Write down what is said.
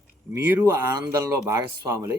మీరు ఆనందంలో భాగస్వాములై.